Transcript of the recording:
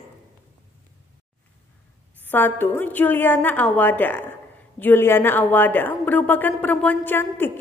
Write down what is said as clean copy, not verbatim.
1. Juliana Awada. Juliana Awada merupakan perempuan cantik.